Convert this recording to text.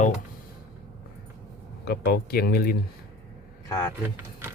กระเป๋าเกียงมิลิน ขาดเลย